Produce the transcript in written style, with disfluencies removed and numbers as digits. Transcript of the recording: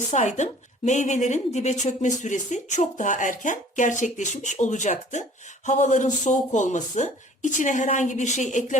Saydım, meyvelerin dibe çökme süresi çok daha erken gerçekleşmiş olacaktı. Havaların soğuk olması, içine herhangi bir şey ekleme.